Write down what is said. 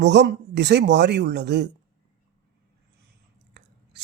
முகம் திசை மாறியுள்ளது.